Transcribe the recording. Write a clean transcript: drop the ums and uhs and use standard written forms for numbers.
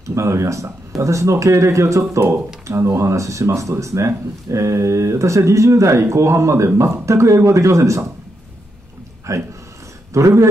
学びました。私の経歴をちょっとお話ししますとですね、私は20代後半まで全く英語ができませんでした。はい。どれぐらい